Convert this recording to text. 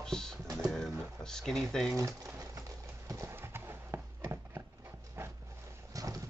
And then a skinny thing.